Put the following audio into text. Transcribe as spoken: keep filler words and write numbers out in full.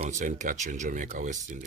Saint Catherine, Jamaica, West Indies.